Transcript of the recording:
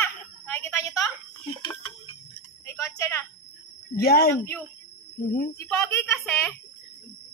Nakikita niyo to? May kotse na. Yan. View. Si Pogi kasi,